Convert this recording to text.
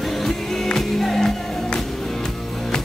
Believe it.